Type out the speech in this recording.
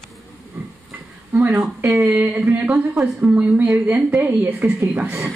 Bueno, el primer consejo es muy, muy evidente y es que escribas.